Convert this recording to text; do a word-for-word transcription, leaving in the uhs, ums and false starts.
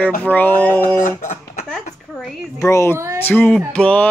Bro. That's crazy. Bro, two bucks.